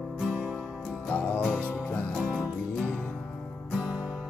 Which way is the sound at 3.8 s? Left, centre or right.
Centre.